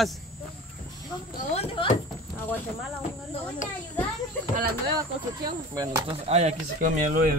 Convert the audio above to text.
¿A dónde vas? A Guatemala, a la nueva construcción. Bueno, entonces, ay, aquí se quedó mi aloe.